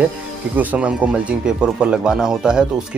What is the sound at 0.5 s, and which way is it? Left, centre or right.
Speech, right.